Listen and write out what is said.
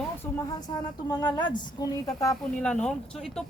So mahal sana to mga lads kung itatapon nila, no. So ito.